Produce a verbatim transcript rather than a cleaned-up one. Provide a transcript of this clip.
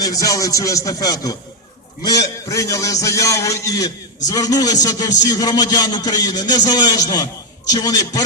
Взяли цю естафету. Ми прийняли заяву і звернулися до всіх громадян України, незалежно, чи вони.